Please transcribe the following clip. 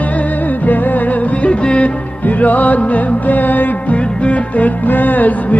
Devirdi bir annem bey bülbül ötmez mi?